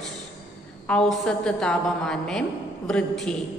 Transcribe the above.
औसत तापमान में वृद्धि।